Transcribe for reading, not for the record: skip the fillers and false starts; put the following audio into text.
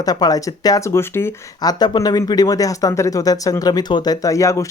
प्रथा पाळायचे, त्याच गोष्टी आता पण नवीन पिढीमध्ये हस्तांतरित होत आहेत, संक्रमित होत आहेत. तर या गोष्टी.